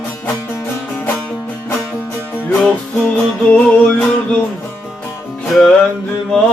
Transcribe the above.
Yoksulu doyurdum, kendim.